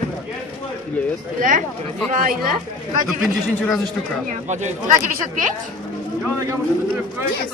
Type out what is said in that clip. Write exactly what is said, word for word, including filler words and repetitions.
Ile jest? Ile? Dwa ile? Do pięćdziesięciu razy sztuka. dwa dziewięćdziesiąt pięć?